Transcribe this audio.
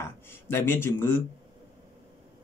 ដែលមានជំងឺ។